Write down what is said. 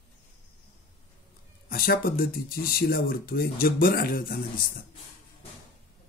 अशा पद्धतीची शिलावर्तुळे जगभर आढळताना दिसतात.